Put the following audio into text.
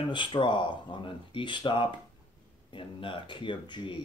And a straw on an Estop in key of G.